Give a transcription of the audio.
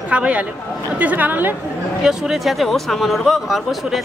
थाहा भइहाल्यो। त्यसै कारणले यो सुरक्षा चाहिँ हो सामानहरूको, घरको सुरक्षा।